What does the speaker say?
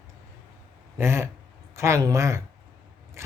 นะฮะคลั่งมาก